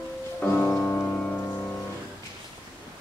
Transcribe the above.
(no speech)